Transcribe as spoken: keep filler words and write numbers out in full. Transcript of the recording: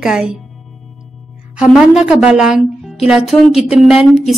Kai. Hamana ka balang kilathung ki temen ki.